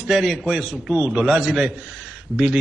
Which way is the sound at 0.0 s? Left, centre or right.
Centre.